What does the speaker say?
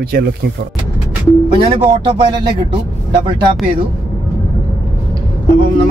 Which you are looking for. അപ്പോൾ ഞാനിപ്പോൾ auto പൈലറ്റിലേക്ക് ഇട്ടു, ഡബിൾ ടാപ്പ് ചെയ്തു. അപ്പം.